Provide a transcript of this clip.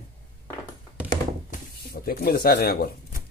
Vou ter que comer essa aranha agora.